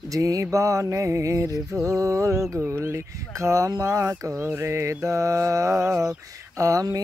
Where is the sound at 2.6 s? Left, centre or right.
Right.